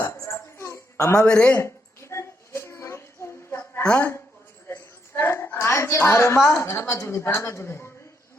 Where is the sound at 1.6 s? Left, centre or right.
Left.